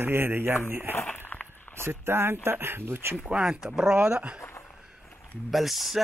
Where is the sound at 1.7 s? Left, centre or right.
Right.